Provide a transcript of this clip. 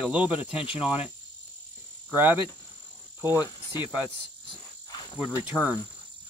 A little bit of tension on it. Grab it, pull it, see if that would return.